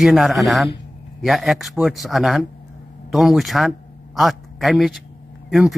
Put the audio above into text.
Engineer انہن یا ایکسپٲرٹس انہن، تِم وٕچھہن اتھ کمِچ۔